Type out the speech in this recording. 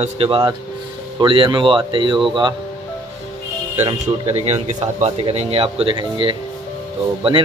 उसके बाद थोड़ी देर में वो आते ही होगा, फिर हम शूट करेंगे, उनके साथ बातें करेंगे, आपको दिखाएंगे। तो बने।